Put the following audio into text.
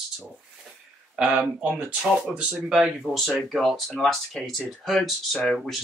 At all. On the top of the sleeping bag, you've also got an elasticated hood, so which is